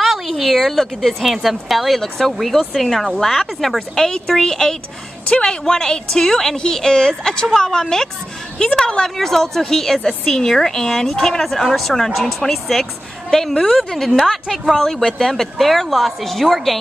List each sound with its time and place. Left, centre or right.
0.0 s a woman's voice: centre; by 9.0 s left
9.0 s a woman's voice: centre